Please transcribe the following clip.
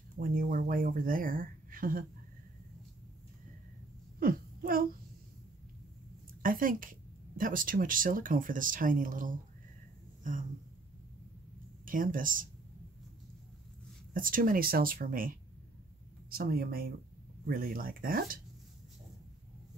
When you were way over there. Well, I think that was too much silicone for this tiny little canvas. That's too many cells for me. Some of you may really like that.